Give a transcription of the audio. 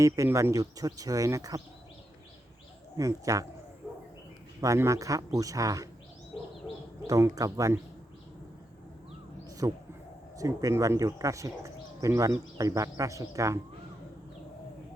นี่เป็นวันหยุดชดเชยนะครับ เนื่องจาก วันมาฆบูชา ตรงกับวัน ศุกร์ซึ่งเป็นวันหยุดราชเป็นวันปฏิบัติราชการ